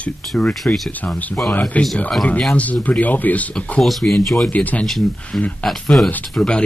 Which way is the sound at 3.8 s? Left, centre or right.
Centre.